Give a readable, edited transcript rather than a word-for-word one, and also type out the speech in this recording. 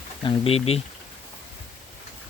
Ng baby.